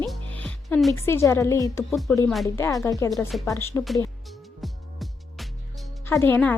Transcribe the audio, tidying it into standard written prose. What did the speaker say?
ನಾನು ಮಿಕ್ಸಿ ಜಾರಲ್ಲಿ ತುಪ್ಪದ ಪುಡಿ ಮಾಡಿದ್ದೆ, ಹಾಗಾಗಿ ಅದರ ಸ್ವಲ್ಪ ಅರಶಿನ ಪುಡಿ ಅದೇನೋ.